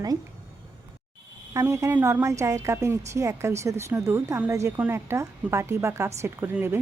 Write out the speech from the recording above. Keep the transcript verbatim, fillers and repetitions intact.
আমি এখানে নর্মাল চায়ের কাপে নিচ্ছি এক কাপ ঈষদুষ্ণ দুধ। আমরা যে কোনো একটা বাটি বা কাপ সেট করে নেবেন।